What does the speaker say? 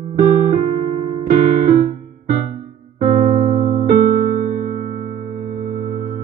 (no speech)